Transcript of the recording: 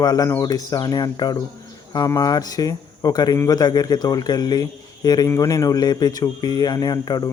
వాళ్ళని ఓడిస్తా అని అంటాడు. ఆ మహర్షి ఒక రింగు దగ్గరికి తోలుకెళ్ళి ఈ రింగుని నువ్వు లేపి చూపి అని అంటాడు.